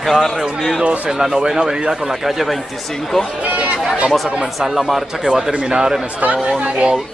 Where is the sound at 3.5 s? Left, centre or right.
Right.